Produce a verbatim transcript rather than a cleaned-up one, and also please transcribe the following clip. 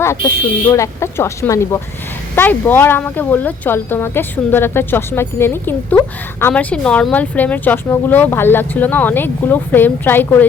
একটা সুন্দর একটা চশমা নিব। তাই বর আমাকে বলল, চল তোমাকে সুন্দর একটা চশমা কিনে নিই। কিন্তু আমার সেই নর্মাল ফ্রেমের চশমাগুলোও ভাল লাগছিলো না, অনেকগুলো ফ্রেম ট্রাই করে।